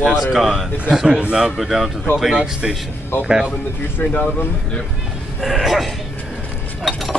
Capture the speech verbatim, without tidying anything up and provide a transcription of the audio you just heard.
It's gone. So we'll now go down to the cleaning station. Open up and the juice drained out of them. Yep.